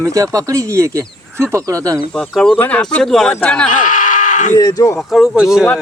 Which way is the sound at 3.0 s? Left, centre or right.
Centre.